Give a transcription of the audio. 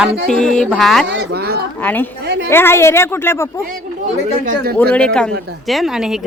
आमटी भात आणि ए हा एरिया कुठला आहे पप्पू? उरळी कांचन. आणि हे.